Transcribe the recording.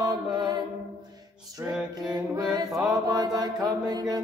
Amen. Stricken with awe by thy coming and